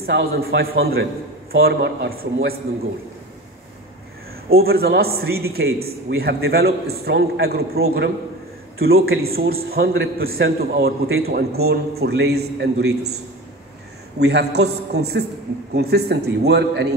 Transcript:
6,500 farmers are from West Bengal. Over the last 3 decades, we have developed a strong agro program to locally source 100% of our potato and corn for Lay's and Doritos. We have consistently worked and